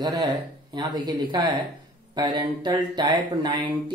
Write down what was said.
इधर है, यहाँ देखिए लिखा है पेरेंटल टाइप 90।